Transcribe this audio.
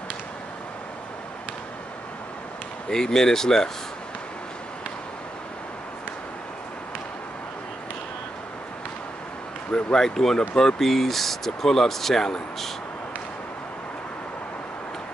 8 minutes left. Rip Wright doing the burpees to pull-ups challenge.